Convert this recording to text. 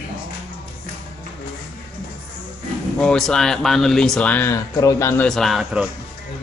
អូយស្ដាយបាននៅលេងសាលាក្រូចបាននៅសាលាក្រូច។